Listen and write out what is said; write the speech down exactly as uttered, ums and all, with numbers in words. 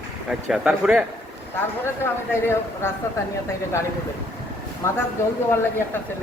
আচ্ছা, তারপরে? তারপরে তো আমি তাইরে রাস্তা টানিয়ে তাইরে গাড়ি উঠে মাথার জল দেওয়ার লাগে একটা ছেলে।